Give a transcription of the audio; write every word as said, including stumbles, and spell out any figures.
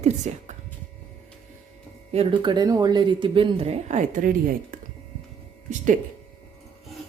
ತಿರ್ಸಿ ಹಾಕು. ಎರಡು ಕಡೆನೂ ಒಳ್ಳೆ ರೀತಿ ಬೆಂದರೆ ಆಯಿತು, ರೆಡಿ ಆಯಿತು. ಇಷ್ಟೇ.